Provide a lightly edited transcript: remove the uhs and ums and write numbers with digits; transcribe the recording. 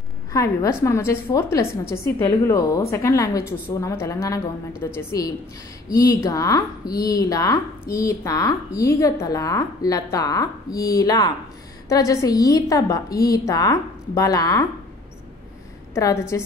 Hi viewers, మనం వచ్చేసి fourth lesson వచ్చేసి తెలుగులో సెకండ్ లాంగ్వేజ్ చూస్తున్నాము. తెలంగాణ గవర్నమెంట్ వచ్చేసి ఈగ, ఈల, ఈత, ఈగతల, లత, ఈల. తర్వాత వచ్చేసి ఈత, ఈత, బల. తర్వాత వచ్చేసి.